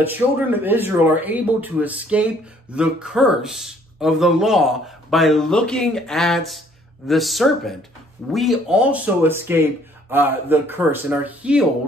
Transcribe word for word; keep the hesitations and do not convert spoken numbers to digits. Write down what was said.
The children of Israel are able to escape the curse of the law by looking at the serpent. We also escape uh, the curse and are healed.